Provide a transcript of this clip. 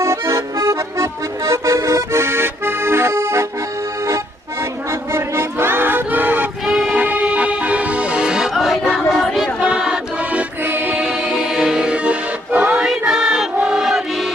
Ой, на горі два дубки, ой, на горі два дубки, ой, на горі.